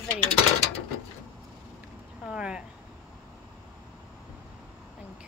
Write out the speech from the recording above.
Video. Alright. And